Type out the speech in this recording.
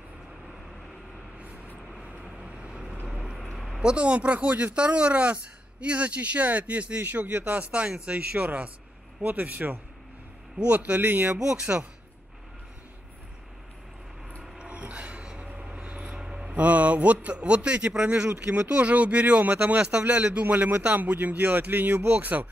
Потом он проходит второй раз и зачищает, если еще где-то останется, еще раз. Вот и все. Вот линия боксов. Вот эти промежутки мы тоже уберем. Это мы оставляли, думали, мы там будем делать линию боксов.